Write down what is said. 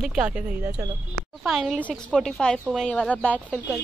क्या क्या खरीदा। चलो तो फाइनली 6:45 हुए, ये वाला बैग फिल कर।